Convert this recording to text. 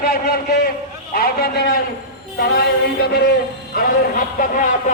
ট্রাইব্যুনালকে আহ্বান জানাই, তারা এই ব্যাপারে আমাদের হাত পাখা।